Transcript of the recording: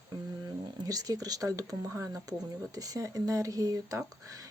Гірський кришталь допомагає наповнюватися енергією, так?